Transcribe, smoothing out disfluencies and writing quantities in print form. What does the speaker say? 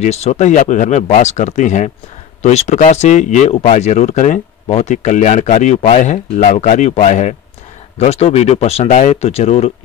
जी स्वतः ही आपके घर में वास करती हैं। तो इस प्रकार से ये उपाय जरूर करें, बहुत ही कल्याणकारी उपाय है, लाभकारी उपाय है। दोस्तों, वीडियो पसंद आए तो जरूर।